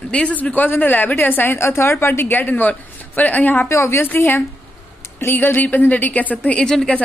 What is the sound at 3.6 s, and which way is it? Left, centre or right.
Speech, left.